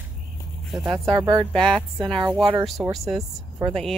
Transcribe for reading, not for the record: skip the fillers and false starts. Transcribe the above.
So that's our bird baths and our water sources for the